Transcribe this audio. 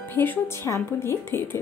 ভেষজ শ্যাম্পু দিয়ে ধুয়ে ফেলতে।